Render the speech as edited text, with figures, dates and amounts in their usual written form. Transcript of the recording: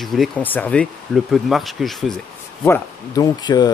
Je voulais conserver le peu de marche que je faisais. Voilà, donc.